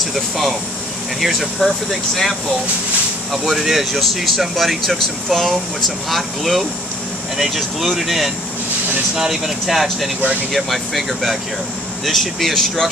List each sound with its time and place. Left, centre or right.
1.2 s speech: centre
9.1 s speech: centre
9.7 s speech: centre